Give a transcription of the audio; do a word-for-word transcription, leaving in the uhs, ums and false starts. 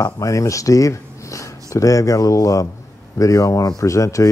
My name is Steve. Today I've got a little uh, video I want to present to you.